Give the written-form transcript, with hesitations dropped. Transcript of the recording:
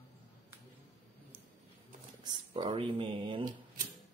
Eksperimen.